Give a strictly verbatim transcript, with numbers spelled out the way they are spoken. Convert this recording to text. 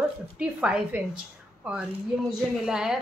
Fifty five inch और ये मुझे मिला है।